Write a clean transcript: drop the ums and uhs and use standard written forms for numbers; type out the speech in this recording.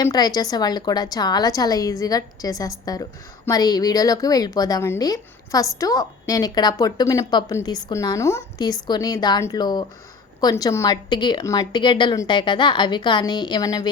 Try చేసే వాళ్ళు కూడా చాలా చాలా ఈజీగా చేసేస్తారు. మరి వీడియోలోకి వెళ్ళిపోదామండి. ఫస్ట్ నేను ఇక్కడ పొట్టు మినపప్పుని తీసుకున్నాను. తీసుకొని దాంట్లో కొంచెం మట్టిగడ్డలు ఉంటాయి కదా, అవి కానీ ఏమైనా.